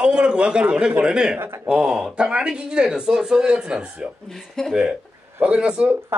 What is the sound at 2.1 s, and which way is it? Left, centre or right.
Speech, right.